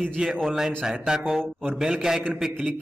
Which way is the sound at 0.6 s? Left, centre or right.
Centre.